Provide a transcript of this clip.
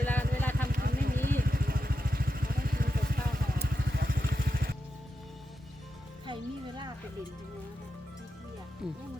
เวลาทำกินไม่มี เราได้กินกับข้าวห่อ ใครมีเวลาไปเล่นจังเลยนะที่เที่ยง ยัง